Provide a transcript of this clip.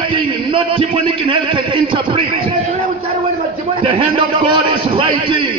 Not demonic in hell can interpret. Leswi nga le ku tsariweni madimoni. The hand of God is writing.